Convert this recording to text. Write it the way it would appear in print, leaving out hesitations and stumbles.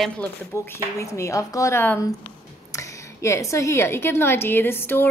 Example of the book here with me. I've got, yeah, so here you get an idea. The story.